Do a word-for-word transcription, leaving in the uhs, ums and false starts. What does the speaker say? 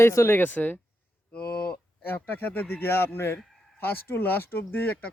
এই চলে গেছে। তো একটা ক্ষেতের দিকে আপনার first to last অব্দি একটা।